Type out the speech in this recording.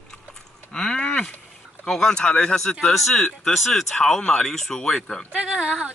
我刚查了一下，是德式炒马铃薯味的。这个很好。